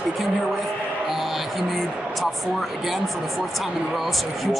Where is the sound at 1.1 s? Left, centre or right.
Centre.